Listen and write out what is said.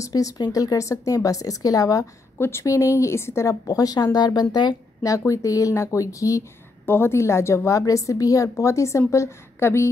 भी स्प्रिंकल कर सकते हैं, बस इसके अलावा कुछ भी नहीं। ये इसी तरह बहुत शानदार बनता है, ना कोई तेल ना कोई घी। बहुत ही लाजवाब रेसिपी है और बहुत ही सिंपल। कभी।